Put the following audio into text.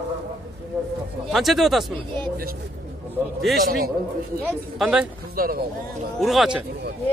Канча деп атасыз муну? 5000. Кандай? Кыздары калды. Ургачы.